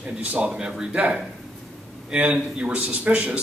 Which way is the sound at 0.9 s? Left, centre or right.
Right.